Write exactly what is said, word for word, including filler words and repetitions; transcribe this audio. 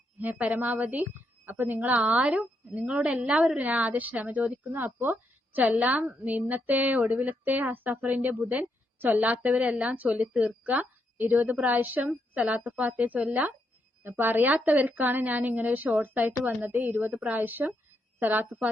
പരമാവധി. അപ്പൊ നിങ്ങൾ ആരും, നിങ്ങളോട് എല്ലാവരോടും ഞാൻ ആദ്യം ക്ഷമ ചോദിക്കുന്നു. അപ്പോ ചൊല്ലാം, ഇന്നത്തെ ഒടുവിലത്തെ സഫറിന്റെ ബുധൻ ചൊല്ലാത്തവരെല്ലാം ചൊല്ലി തീർക്കുക. ഇരുപത് പ്രാവശ്യം സലാത്ത് ഫാത്തിഹ ചൊല്ലാം. അപ്പൊ അറിയാത്തവർക്കാണ് ഞാൻ ഇങ്ങനെ ഒരു ഷോർട്സ് ആയിട്ട് വന്നത്. ഇരുപത് പ്രാവശ്യം സലാത്ത് ഫാത്തിഹ.